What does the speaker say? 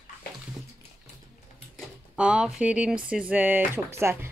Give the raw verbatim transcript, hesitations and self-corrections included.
Aferin size. Çok güzel.